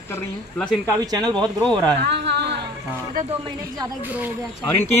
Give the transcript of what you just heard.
कर रही हैं, प्लस इनका भी चैनल बहुत ग्रो हो रहा है। हाँ, मतलब 2 महीने से ज्यादा ग्रो हो गया। और इनकी।